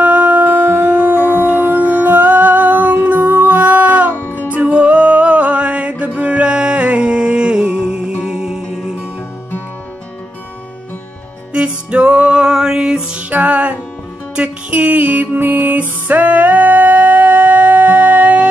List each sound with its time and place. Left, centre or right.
0.0 s music: right
4.2 s music: left
4.6 s music: right
11.5 s music: centre
13.3 s music: right